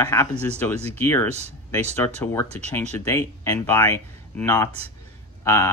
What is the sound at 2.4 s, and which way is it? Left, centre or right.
Speech, centre.